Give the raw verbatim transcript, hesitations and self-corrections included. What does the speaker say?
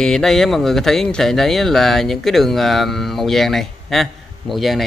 Thì đây mọi người thấy thể thấy là những cái đường màu vàng này ha, màu vàng này.